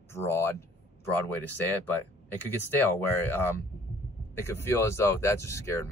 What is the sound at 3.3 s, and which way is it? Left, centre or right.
Speech, centre.